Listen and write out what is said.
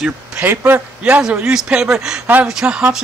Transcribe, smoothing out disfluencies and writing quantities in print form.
Your paper? Yes, I use paper. Have a.